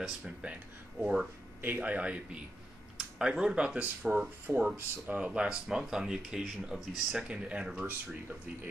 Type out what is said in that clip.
Investment Bank, or AIIB. I wrote about this for Forbes last month on the occasion of the second anniversary of the